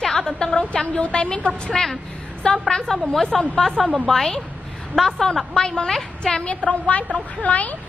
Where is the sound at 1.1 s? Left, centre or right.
Left.